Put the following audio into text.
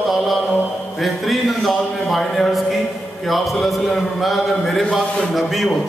ताला बेहतरीन अंदाज में भाई ने अर्ज़ की कि आप सल्लल्लाहु अलैहि वसल्लम ने फरमाया, अगर मेरे बाद कोई नबी होता।